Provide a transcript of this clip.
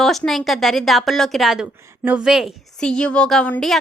జ్యోత్స్న ఇంకా దరిదాపుల్లోకి రాదు. నువ్వే సీఈఓగా ఉండి.